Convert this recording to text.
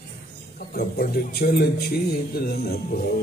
कपट छल छिद्र न।